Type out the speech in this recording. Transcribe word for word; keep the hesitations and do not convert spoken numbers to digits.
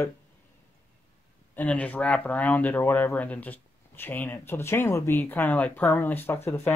And then just wrap it around it or whatever, and then just chain it. So the chain would be kind of like permanently stuck to the fence.